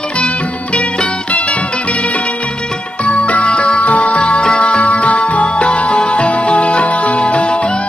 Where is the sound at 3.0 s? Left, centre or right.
Left.